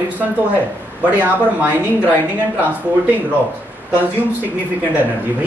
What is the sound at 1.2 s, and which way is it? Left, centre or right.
Speech, right.